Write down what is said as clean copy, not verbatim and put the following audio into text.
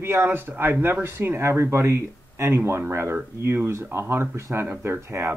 Be honest, I've never seen anyone rather, use 100% of their tab.